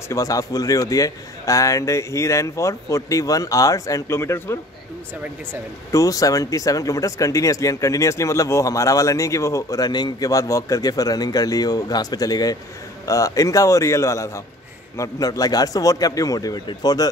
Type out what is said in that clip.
उसके बाद सांस फूल रही होती है। And he ran for 41 hours and kilometers पर 277. 277 kilometers continuously. And continuously मतलब वो हमारा वाला नहीं कि वो रनिंग के बाद वॉक करके फिर रनिंग कर ली, वो घास पे चले गए। इनका वो रियल वाला था, not like ours. So what kept you motivated for the